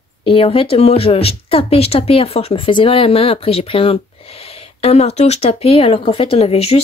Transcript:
Et en fait, moi, je tapais, je tapais à force, je me faisais mal à la main. Après, j'ai pris un marteau, je tapais, alors qu'en fait, on avait juste